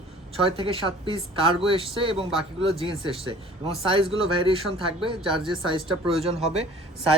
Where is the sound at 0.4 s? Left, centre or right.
Centre.